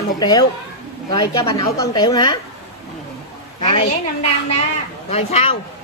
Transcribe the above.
1 triệu. Rồi cho bà nội con triệu nữa. Rồi giấy 5 đăng đó. Rồi sao?